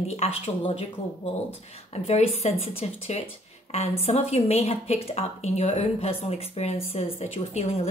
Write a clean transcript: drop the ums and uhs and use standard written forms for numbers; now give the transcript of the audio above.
The astrological world. I'm very sensitive to it. And some of you may have picked up in your own personal experiences that you were feeling a